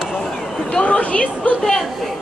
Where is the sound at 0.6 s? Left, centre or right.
Left.